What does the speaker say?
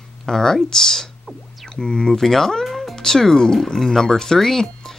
Alright, moving on to number 3.